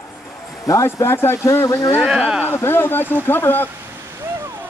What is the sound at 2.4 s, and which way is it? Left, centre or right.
A man's voice, left.